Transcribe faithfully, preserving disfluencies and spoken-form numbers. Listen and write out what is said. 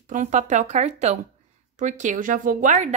pra um papel cartão. Porque eu já vou guardar.